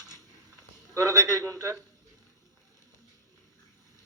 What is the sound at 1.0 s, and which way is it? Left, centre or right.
Speech, right.